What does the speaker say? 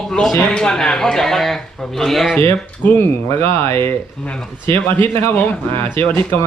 ลบไปวันหนาเขาจะ เชฟกุ้งแล้วก็ไอ เชฟอาทิตย์นะครับผมเชฟอาทิตย์ก็มา